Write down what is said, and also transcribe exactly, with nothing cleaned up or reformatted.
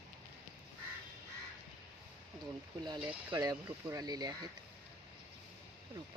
दोन फुलं आले आहेत, कळ्या भरपूर आलेल्या आहेत. रोपा.